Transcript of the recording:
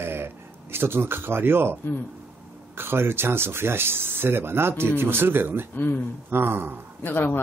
人との関わりを、関われるチャンスを増やせればなっていう気もするけどね。うん。だからほら。